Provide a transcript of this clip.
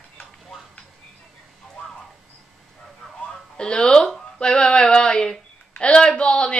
Hello? Wait, wait, wait, where are you? Hello, Barney.